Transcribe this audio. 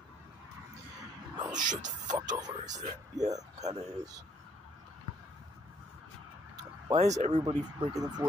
Oh shit, fucked over, isn't it? Yeah, kinda is. Why is everybody breaking the fourth?